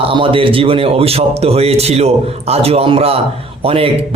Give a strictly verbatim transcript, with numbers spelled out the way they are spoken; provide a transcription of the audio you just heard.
আমাদের জীবনে অভিশপ্ত হয়েছিল। আজও আমরা অনেক।